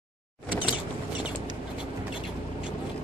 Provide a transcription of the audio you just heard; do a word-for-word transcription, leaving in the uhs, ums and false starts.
(no speech)